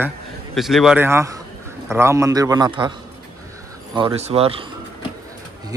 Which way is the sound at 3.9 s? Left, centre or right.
Centre.